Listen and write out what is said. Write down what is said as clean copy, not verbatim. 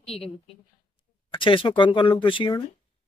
की गई थी। अच्छा, इसमें कौन कौन लोग दोषी हैं मैडम?